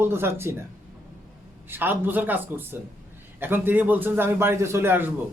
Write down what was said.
বলতে চাচ্ছি না। 7 বছর কাজ করছেন, এখন তিনি বলছেন যে আমি বাড়িতে চলে আসব।